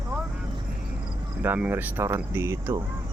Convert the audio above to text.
Daming restaurant dito.